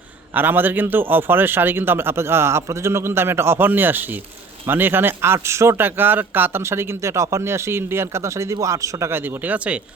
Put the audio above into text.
আর আমাদের কিন্তু অফারের শাড়ি কিন্তু আপনাদের জন্য কিন্তু আমি একটা অফার নিয়ে আসছি, মানে এখানে 800 টাকার কাতান শাড়ি কিন্তু একটা অফার নিয়ে আসি, ইন্ডিয়ান কাতান শাড়ি দিব 800 টাকায় দিব, ঠিক আছে?